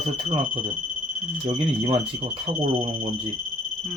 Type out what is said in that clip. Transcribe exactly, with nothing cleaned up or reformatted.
틀어놨거든. 여기는 이만 찍어 타고 올라오는 건지.